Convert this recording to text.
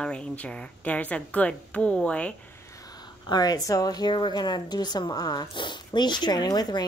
Ranger. There's a good boy. All right, so here we're gonna do some leash training with Ranger.